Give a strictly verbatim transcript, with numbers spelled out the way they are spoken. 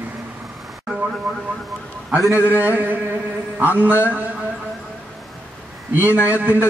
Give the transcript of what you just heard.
അതിനെതിരെ അന്ന് ഈ നയത്തിന്റെ.